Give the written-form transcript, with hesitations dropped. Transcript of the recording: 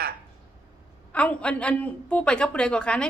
เอา อันปู่ไปกับผู้ใดก่อคะ ใน